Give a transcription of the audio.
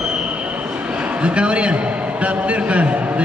На ковре Тандырка.